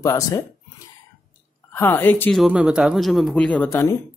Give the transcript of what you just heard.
पास है। हाँ, एक चीज़ और मैं बता दूं जो मैं भूल गया बतानी।